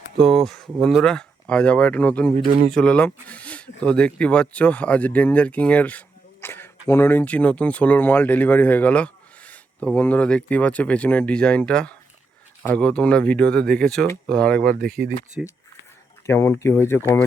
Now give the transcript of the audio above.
তো বন্ধুরা, আজ আবার একটা নতুন ভিডিও নিয়ে চলে এলাম। তো দেখতেই পাচ্ছ, আজ ডেঞ্জার কিংয়ের 15 ইঞ্চি নতুন 16-র মাল ডেলিভারি হয়ে গেল। তো বন্ধুরা, দেখতেই পাচ্ছ পেছনের ডিজাইনটা, আগেও তোমরা ভিডিওতে দেখেছো, তো আরেকবার দেখিয়ে দিচ্ছি কেমন কি হয়েছে কমেন্ট।